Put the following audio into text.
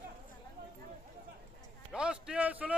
राष्ट्रीय।